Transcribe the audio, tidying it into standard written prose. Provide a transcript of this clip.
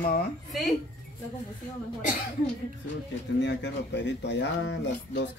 Sí, lo compusimos mejor. Sí, porque tenía que roperito allá, las dos.